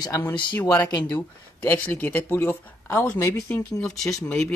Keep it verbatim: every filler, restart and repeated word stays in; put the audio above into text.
I'm gonna see what I can do to actually get that pulley off. I was maybe thinking of just maybe.